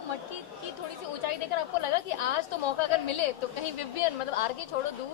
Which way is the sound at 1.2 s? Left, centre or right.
Left.